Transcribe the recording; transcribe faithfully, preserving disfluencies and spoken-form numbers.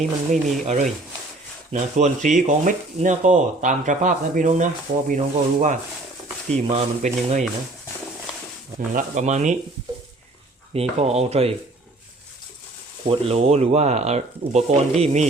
มันไม่มีอะไร นะส่วนสีของเม็ดเนี่ยก็ตามสภาพนะพี่น้องนะเพราะว่าพี่น้องก็รู้ว่าที่มามันเป็นยังไงนะ ละประมาณนี้ นี่ก็เอาใจ ขวดโหลหรือว่าอุปกรณ์ที่มี